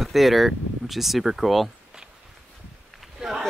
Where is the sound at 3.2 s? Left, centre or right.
Centre.